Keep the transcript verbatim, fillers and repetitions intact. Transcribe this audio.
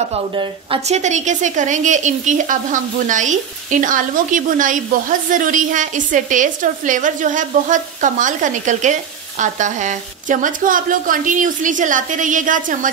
Powder. अच्छे तरीके से करेंगे इनकी अब हम बुनाई। इन आलूओं की बुनाई बहुत ज़रूरी है, इससे टेस्ट और फ्लेवर जो है बहुत कमाल का निकल के आता है। चम्मच को आप लोग कंटिन्यूसली चलाते रहिएगा, चम्मच।